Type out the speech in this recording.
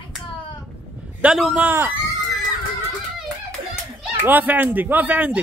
دلو ماء. واقفة عندك، واقفة عندك.